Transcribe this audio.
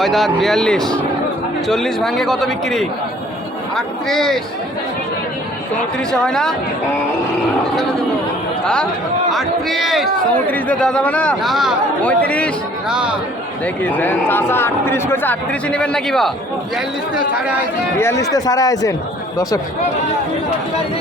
ছয় দাঁত 42, 40 ভাঙে কত বিক্রি? 38। 34-এ হয় না? হ্যাঁ? 38। 34 দিয়ে দেওয়া যাবে না? না। 35? না। দেখি চাচা 38 করেছে, 38-এ নেবেন নাকি বা? 42-তে ছাড়া আছে। 42-তে সারা আছেন দর্শক।